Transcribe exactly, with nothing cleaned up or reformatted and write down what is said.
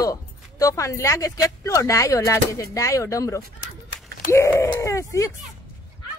તોફાન લાગે છે, કેટલો ડાયો લાગે છે, ડાયો ડમરો. એ સિક્સ.